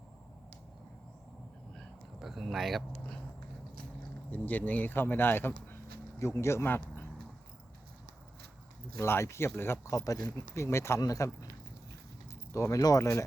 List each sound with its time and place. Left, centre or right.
1.7 s a sound: centre
4.3 s speech: left
6.1 s speech: left
9.0 s speech: left
9.9 s speech: left
11.0 s speech: left
12.5 s speech: left